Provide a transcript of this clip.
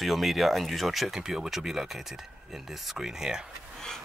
Your media and use your trip computer, which will be located in this screen here.